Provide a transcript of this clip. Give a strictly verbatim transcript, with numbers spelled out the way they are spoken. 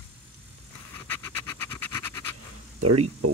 thirty-four.